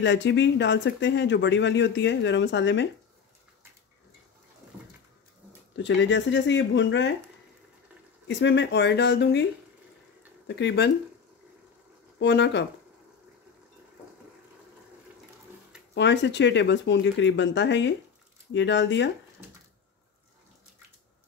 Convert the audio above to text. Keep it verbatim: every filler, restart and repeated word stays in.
इलायची भी डाल सकते हैं जो बड़ी वाली होती है गरम मसाले में। तो चलिए, जैसे जैसे ये भुन रहा है इसमें मैं ऑयल डाल दूंगी, तकरीबन पौना कप, पाँच से छः टेबल स्पून के करीब बनता है ये। ये डाल दिया।